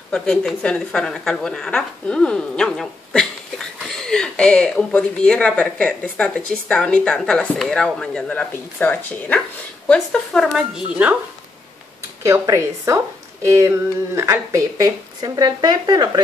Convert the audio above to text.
Perché ho intenzione di fare una carbonara. Gnam gnam. E un po' di birra perché d'estate ci sta ogni tanto alla sera o mangiando la pizza o a cena. Questo formaggino che ho preso al pepe, sempre al pepe, l'ho preso.